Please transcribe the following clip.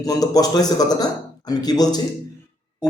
স্পষ্ট হয়েছে কথাটা আমি কি বলছি?